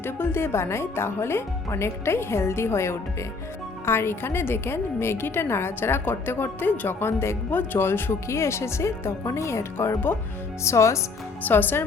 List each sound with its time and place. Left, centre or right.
0.0 s a woman's voice: left
11.4 s speech: left